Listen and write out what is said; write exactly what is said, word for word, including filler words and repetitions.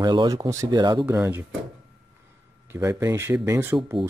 Um relógio considerado grande, que vai preencher bem o seu pulso.